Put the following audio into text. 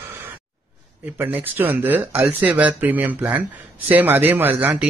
இப்போ நெக்ஸ்ட் வந்து அல்சேவேர் premium plan. Same அதே மாதிரி தான்.